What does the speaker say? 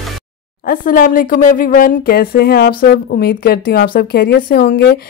अस्सलाम वालेकुम एवरीवन, कैसे हैं आप सब? उम्मीद करती हूँ आप सब खैरियत से होंगे।